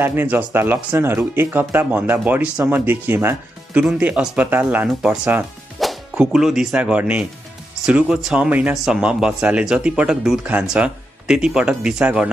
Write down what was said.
लाग्ने जस्ता लक्षणहरू एक हप्ता भन्दा बढीसम्म देखिएमा तुरुन्तै अस्पताल लानुपर्छ। खुकुलो दिशा गर्ने। सुरुको 6 महिनासम्म बच्चाले जति पटक दुध खान्छ त्यति पटक दिशा गर्न।